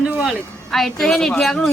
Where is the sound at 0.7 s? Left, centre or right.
Centre.